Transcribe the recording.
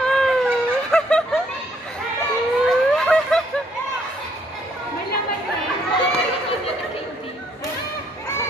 May laman na.